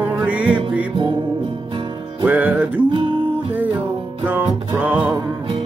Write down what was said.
Lonely people, where do they all come from?